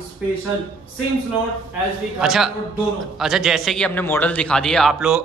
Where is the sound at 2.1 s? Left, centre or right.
Centre.